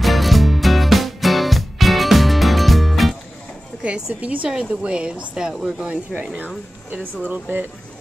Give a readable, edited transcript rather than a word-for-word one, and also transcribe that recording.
Okay, so these are the waves that we're going through right now. It is a little bit